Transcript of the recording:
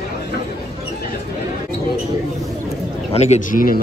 My nigga Gene.